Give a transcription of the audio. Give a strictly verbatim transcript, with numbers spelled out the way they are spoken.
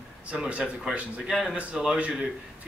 similar sets of questions again, and this allows you to, to